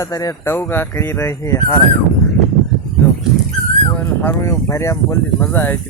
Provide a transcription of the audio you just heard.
અત્યારે ટવકા કરી રહી છે હારા એમ. જો બોલ સારું એવું ભારે આમ બોલી મજા આવી.